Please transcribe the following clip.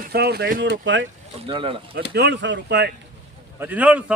1500 ರೂಪಾಯಿ, 17,000 ರೂಪಾಯಿ, 17.